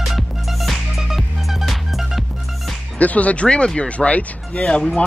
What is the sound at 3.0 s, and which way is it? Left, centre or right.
Speech, left.